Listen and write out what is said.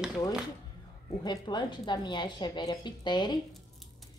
Hoje o replante da minha Echeveria Piteri.